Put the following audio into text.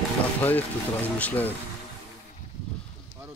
На троих тут размышляют.